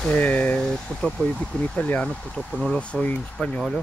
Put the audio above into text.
Purtroppo io dico in italiano, purtroppo non lo so in spagnolo.